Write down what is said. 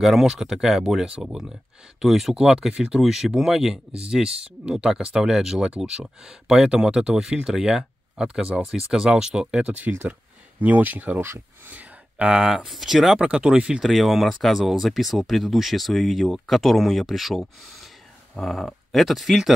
Гармошка такая более свободная. То есть укладка фильтрующей бумаги здесь, ну, так оставляет желать лучшего. Поэтому от этого фильтра я отказался и сказал, что этот фильтр не очень хороший. А вчера, про который фильтр я вам рассказывал, записывал предыдущее свое видео, к которому я пришел. Этот фильтр.